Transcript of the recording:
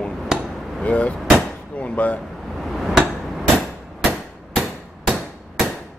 Yeah, it's going back.